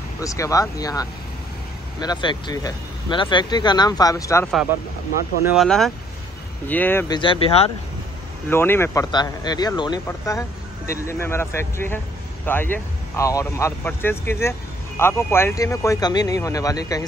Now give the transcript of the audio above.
उसके बाद यहाँ मेरा फैक्ट्री है। मेरा फैक्ट्री का नाम 5 star fibre mart होने वाला है। ये विजय विहार लोनी में पड़ता है, एरिया लोनी पड़ता है, दिल्ली में मेरा फैक्ट्री है। तो आइए और माल परचेज़ कीजिए, आपको क्वालिटी में कोई कमी नहीं होने वाली कहीं।